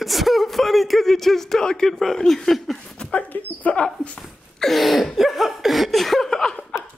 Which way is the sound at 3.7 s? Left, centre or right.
Left.